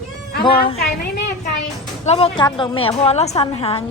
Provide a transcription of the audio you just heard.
เอามาเอาไก่ไหมแม่ไก่ เราบ่กัดดอกแม่เพราะว่าเราสั่นหาง